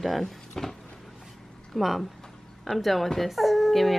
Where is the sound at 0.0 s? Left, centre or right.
Centre.